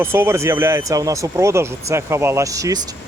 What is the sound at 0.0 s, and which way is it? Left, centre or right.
Speech, centre.